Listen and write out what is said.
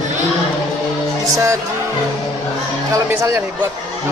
Bisa di kalau misalnya nih buat.